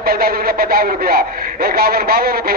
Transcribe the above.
50 रुपया, 50 रुपया, 51 52 रुपया।